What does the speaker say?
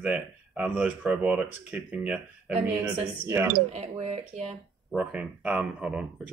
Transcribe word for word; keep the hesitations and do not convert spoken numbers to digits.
That um, those probiotics keeping your immunity Immune system yeah. at work, yeah. Rocking. Um, hold on.